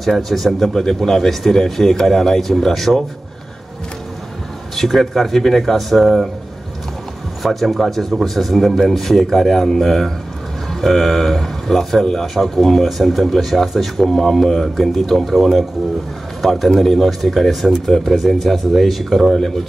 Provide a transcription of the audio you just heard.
Ceea ce se întâmplă de bună vestire în fiecare an aici în Brașov. Și cred că ar fi bine ca să facem ca acest lucru să se întâmple în fiecare an la fel, așa cum se întâmplă și astăzi și cum am gândit-o împreună cu partenerii noștri care sunt prezenți astăzi aici și cărora le mulțumim.